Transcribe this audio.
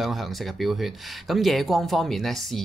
向式嘅錶圈。咁夜光方面咧，視